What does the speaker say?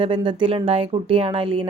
ബന്ധത്തിലുണ്ടായ കുട്ടിയാണ് അലീന.